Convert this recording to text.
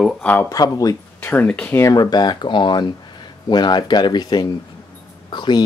I'll probably turn the camera back on when I've got everything clean.